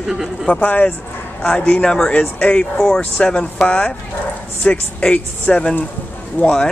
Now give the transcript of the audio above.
Papaya's ID number is A4756871.